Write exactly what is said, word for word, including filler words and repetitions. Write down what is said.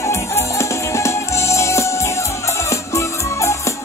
(no speech)